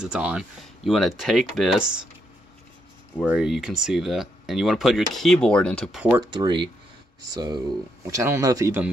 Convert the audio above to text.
It's on. You want to take this where you can see that, and you want to put your keyboard into port 3. So, which I don't know if it even